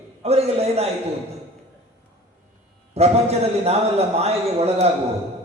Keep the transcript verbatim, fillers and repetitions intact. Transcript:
ಅವರಿಗೆಲ್ಲ ಏನಾಯಿತು ಅಂತ. ಪ್ರಪಂಚದಲ್ಲಿ ನಾವೆಲ್ಲ ಮಾಯೆಗೆ ಒಳಗಾಗುವವರು.